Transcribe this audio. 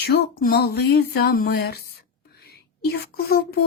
Малий замерз і в клубочок.